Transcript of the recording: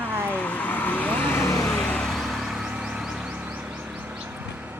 Ayan.